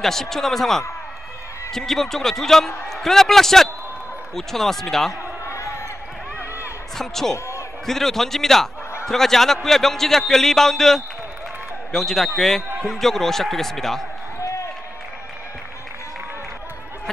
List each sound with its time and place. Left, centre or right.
0.0 s a man's voice: centre
5.5 s basketball bounce: left
7.0 s a man's voice: centre